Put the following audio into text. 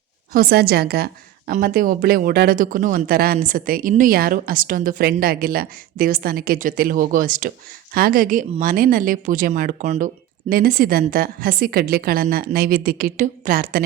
ಹೊಸ ಜಾಗ ಮತ್ತು ಒಬ್ಬಳೇ ಓಡಾಡೋದಕ್ಕೂ ಒಂಥರ ಅನಿಸುತ್ತೆ. ಇನ್ನೂ ಯಾರೂ ಅಷ್ಟೊಂದು ಫ್ರೆಂಡ್ ಆಗಿಲ್ಲ ದೇವಸ್ಥಾನಕ್ಕೆ ಜೊತೇಲಿ ಹೋಗೋ ಅಷ್ಟು. ಹಾಗಾಗಿ ಮನೆಯಲ್ಲೇ ಪೂಜೆ ಮಾಡಿಕೊಂಡು ನೆನೆಸಿದಂಥ ಹಸಿ ಕಡಲೆಕಾಳನ್ನು ನೈವೇದ್ಯಕ್ಕಿಟ್ಟು ಪ್ರಾರ್ಥನೆ.